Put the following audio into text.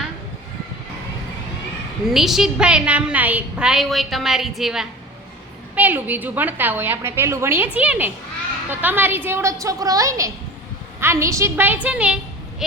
નિશિતભાઈ નામના એક ભાઈ હોય તમારી જેવા, પેલું બીજું ભણતા હોય. આપણે પેલું ભણીએ છીએ ને, તો તમારી જેવડો જ છોકરો હોય ને. આ નિશિતભાઈ છે ને.